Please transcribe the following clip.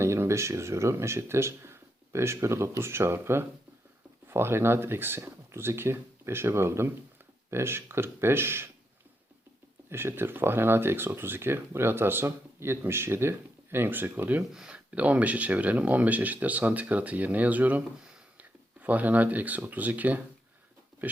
25 yazıyorum. Eşittir 5 bölü 9 çarpı Fahrenheit eksi 32. 5'e böldüm. 5, 45 eşittir Fahrenheit eksi 32. Buraya atarsam 77 en yüksek oluyor. Bir de 15'i çevirelim. 15 eşittir santigratı yerine yazıyorum. Fahrenheit eksi 32.